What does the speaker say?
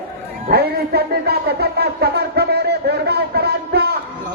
भैरी चंडीचा प्रसन्न समर्थ More बोरगावकरांचा.